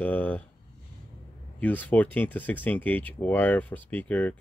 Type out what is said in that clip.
Use 14 to 16 gauge wire for speaker.